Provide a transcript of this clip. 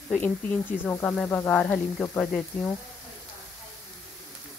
तो इन तीन चीज़ों का मैं बघार हलीम के ऊपर देती हूँ।